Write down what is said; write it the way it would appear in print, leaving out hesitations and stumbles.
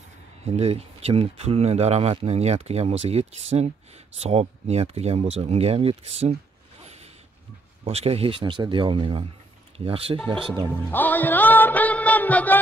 Endi kim pulni, daromadni niyat qilgan bo'lsa yetkazsin, savob niyat qilgan bo'lsa unga ham yetkazsin. Boshqa hech narsa deya olmayman. Yaxshi, yaxshi dam oling. Bilmem.